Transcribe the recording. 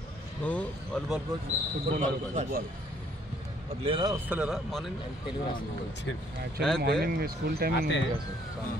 నువ్వు volleyball coach, football. మరి లేరా, వస్తలేరా morning? Actually morning school timing ఉంది కదా సార్.